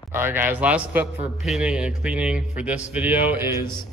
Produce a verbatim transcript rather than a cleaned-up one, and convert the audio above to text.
All right guys, last clip for painting and cleaning for this video is